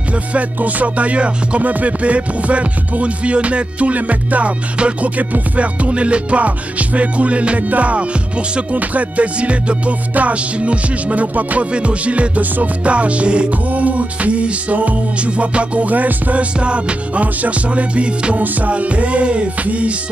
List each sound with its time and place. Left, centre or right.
0.3 s music: right
1.6 s music: right
16.5 s music: right